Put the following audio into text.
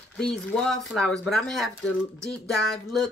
These wallflowers, but I'm gonna have to deep dive look.